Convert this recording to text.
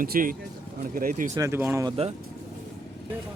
నుంచి మనకి రైతు విశ్రాంతి భవనం వద్ద.